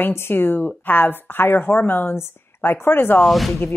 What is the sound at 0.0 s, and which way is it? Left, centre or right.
A woman's voice, left.